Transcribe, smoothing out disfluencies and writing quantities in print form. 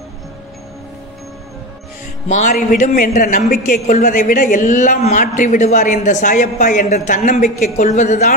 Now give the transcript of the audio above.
மாறிவிடும் என்ற நம்பிக்கை கொள்வதை விட எல்லாம் மாற்றி விடுவார் இந்த சாயப்பா என்ற தன்னம்பிக்கை கொள்வதுதான்.